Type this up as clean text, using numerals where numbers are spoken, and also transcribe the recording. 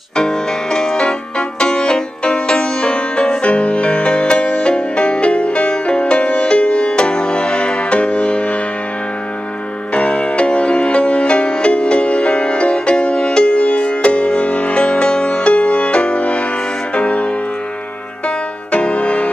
(no speech)